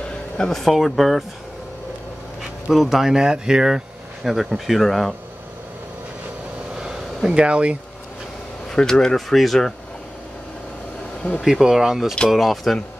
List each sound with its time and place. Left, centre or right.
0.4 s speech: centre
2.7 s speech: centre
6.8 s a sound: centre
8.7 s speech: centre
11.4 s speech: centre